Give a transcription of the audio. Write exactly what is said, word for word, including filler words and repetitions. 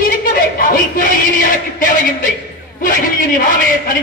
இருக்க வேண்டாம். உன் துணை இனி எனக்கு தேவையில்லை. உலகில் இனி நாமே தனி.